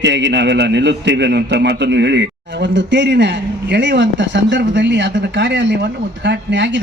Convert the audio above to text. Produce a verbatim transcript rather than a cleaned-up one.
ನಾವೆಲ್ಲ ನಿಲ್ಲುತ್ತೇವೆ ಅನ್ನುವಂಥ ಮಾತನ್ನು ಹೇಳಿ. ಒಂದು ತೇರಿನ ಎಳೆಯುವಂಥ ಸಂದರ್ಭದಲ್ಲಿ ಅದರ ಕಾರ್ಯಾಲಯವನ್ನು ಉದ್ಘಾಟನೆ ಆಗಿದೆ.